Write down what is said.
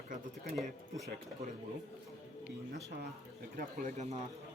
Dotykanie puszek po Red Bullu. I nasza gra polega na